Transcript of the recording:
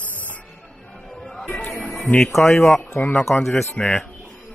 2階はこんな感じですね。